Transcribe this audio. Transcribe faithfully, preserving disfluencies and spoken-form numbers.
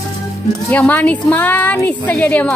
Yang manis-manis saja dia.